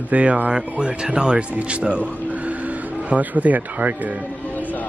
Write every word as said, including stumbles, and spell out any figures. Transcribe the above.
They are, oh, they're ten dollars each though. How much were they at Target?